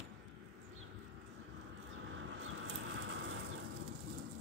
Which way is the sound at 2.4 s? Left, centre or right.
Right.